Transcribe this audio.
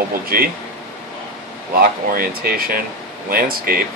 Mobile G, lock orientation, landscape.